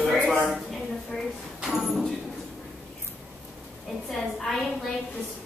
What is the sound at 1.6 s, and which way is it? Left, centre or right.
Speech, centre.